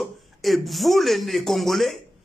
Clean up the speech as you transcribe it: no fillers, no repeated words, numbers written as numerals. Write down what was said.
Et vous les Congolais.